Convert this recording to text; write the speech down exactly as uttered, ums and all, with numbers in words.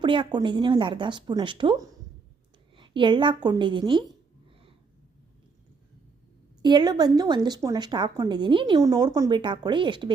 ಪುಡಿ ಹಾಕ್ಕೊಂಡಿದ್ದೀನಿ ಒಂದು ಅರ್ಧ ಸ್ಪೂನಷ್ಟು. ಎಳ್ಳು ಹಾಕ್ಕೊಂಡಿದ್ದೀನಿ. ಎಳ್ಳು ಬಂದು ಒಂದು ಸ್ಪೂನಷ್ಟು ಹಾಕ್ಕೊಂಡಿದ್ದೀನಿ. ನೀವು ನೋಡ್ಕೊಂಡು ಬಿಟ್ಟು ಹಾಕ್ಕೊಳ್ಳಿ ಎಷ್ಟು.